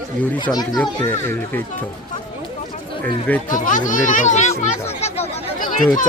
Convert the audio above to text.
유리잔도 옆에 엘리베이터도 지금 내려가고 있습니다. 저.